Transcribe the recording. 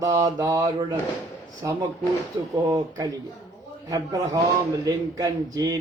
చందాదారులను సమకూర్చుకోగలిగి. Abraham Lincoln G.